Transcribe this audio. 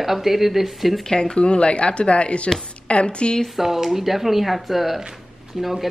Updated this since Cancun. Like after that, it's just empty. So we definitely have to, you know, get